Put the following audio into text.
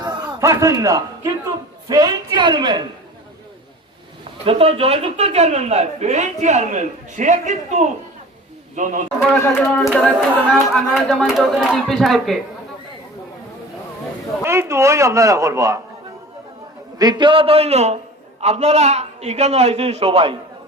পারছেন না, কিন্তু ফেল চেয়ারম্যান, যত জয়যুক্ত চেয়ারম্যান নাই, ফেল চেয়ারম্যান সে কিন্তু জন রাখার জন্য অনুরোধ জানাচ্ছি জনাব আনোয়ারুজ্জামান চৌধুরী শিল্পী সাহেবকে। এই দুই আপনারা করবা। দ্বিতীয়ত হইল, আপনারা এখানে আইছেন সবাই।